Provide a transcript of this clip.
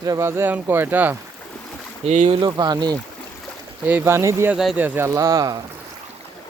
বাজে এখন কয়টা? এই হইলো পানি, এই পানি দিয়া যাইতেছে আল্লাহ।